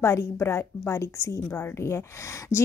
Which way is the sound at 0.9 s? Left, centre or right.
Left.